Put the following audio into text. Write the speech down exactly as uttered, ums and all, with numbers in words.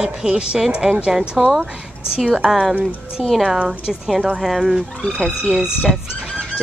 Patient and gentle to, um, to you know, just handle him, because he is just